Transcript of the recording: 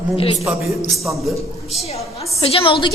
Mumumuz tabii ıslandı. Bir şey olmaz. Hocam oldu.